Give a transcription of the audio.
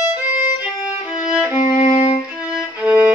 (no speech)